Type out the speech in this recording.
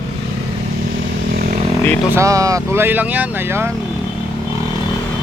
Dito sa tulay lang yan, ayan.